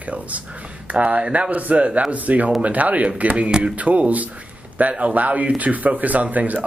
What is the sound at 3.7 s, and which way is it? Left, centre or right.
A man's voice, right.